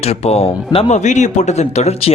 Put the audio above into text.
இருப்போம். நம்ம வீடியோ போட்டதன் தொடர்ச்சி.